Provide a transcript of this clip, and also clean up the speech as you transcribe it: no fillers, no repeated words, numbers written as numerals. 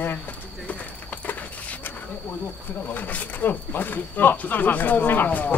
うん、マジ？あ、